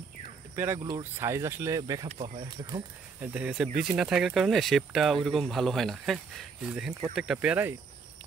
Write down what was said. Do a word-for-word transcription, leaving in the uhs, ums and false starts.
পেয়ারাগুলোর size আসলে বেখাপ্পা হয় এরকম, দেখা গেছে বিচি না থাকার কারণে শেপটা ওইরকম ভালো হয় না। হ্যাঁ, এই যে দেখেন প্রত্যেকটা পেয়ারাই।